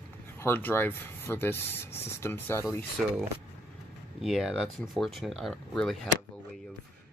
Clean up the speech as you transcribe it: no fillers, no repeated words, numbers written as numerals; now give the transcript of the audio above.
hard drive for this system, sadly, so yeah, that's unfortunate. I don't really have a way of